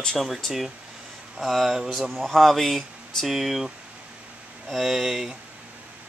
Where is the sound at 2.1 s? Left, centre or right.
Centre.